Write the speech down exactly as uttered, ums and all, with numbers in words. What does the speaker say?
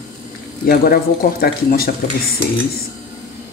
E agora eu vou cortar aqui e mostrar pra vocês.